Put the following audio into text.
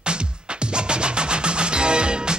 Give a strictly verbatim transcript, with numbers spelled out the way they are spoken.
(no speech)